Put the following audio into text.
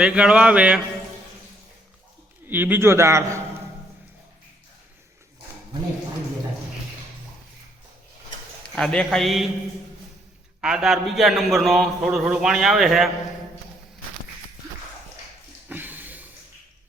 રેગાડો આવે એ બીજો દાર. આ દેખાય ઈ આ દાર બીજા નંબરનો, થોડું થોડું પાણી આવે છે.